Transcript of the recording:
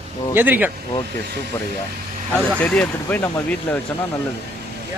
எதிரிகள். Okay, super ஐயா. அந்த செடி எடுத்துட்டு போய் நம்ம வீட்டில் வச்சோம்னா நல்லது.